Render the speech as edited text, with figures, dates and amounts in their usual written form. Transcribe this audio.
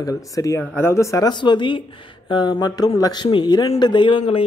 சரியா? அதாவது சரஸ்வதி மற்றும் லக்ஷ்மி இரண்டு தெய்வங்களையும்.